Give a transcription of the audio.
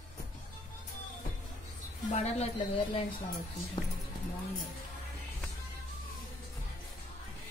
బార్డర్లో ఇట్లా wear lines లాగా వచ్చింది, బాగుంది.